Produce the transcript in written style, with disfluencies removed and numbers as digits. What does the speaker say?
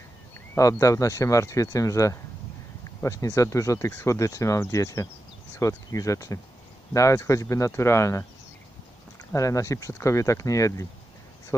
A od dawna się martwię tym, że właśnie za dużo tych słodyczy mam w diecie. Słodkich rzeczy. Nawet choćby naturalne. Ale nasi przodkowie tak nie jedli.